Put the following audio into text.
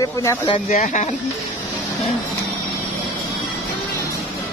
Punya belanjaan.